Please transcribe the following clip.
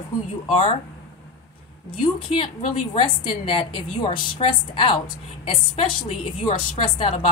Who you are, you can't really rest in that if you are stressed out, especially if you are stressed out about